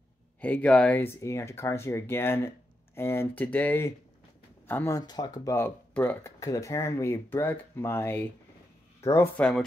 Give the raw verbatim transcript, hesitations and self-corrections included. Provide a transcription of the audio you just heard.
Hey guys, Ian Carnes here again, and today I'm gonna talk about Brooke, because apparently Brooke, my girlfriend, which